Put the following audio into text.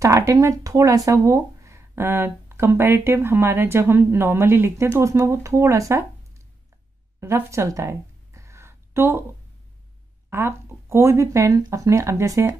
Starting में थोड़ा सा वो कंपैरेटिव हमारा जब हम नॉर्मली लिखते हैं तो उसमें वो थोड़ा सा रफ चलता है। तो आप कोई भी पेन अपने, अब जैसे।